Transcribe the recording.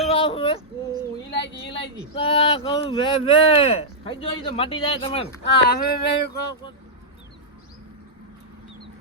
ઓ ઇલાયચી, ઇલાયચી. કહું બે બે. ખાઈ જો, ઈ તો મટી જાય તમારે. આ હવે બે.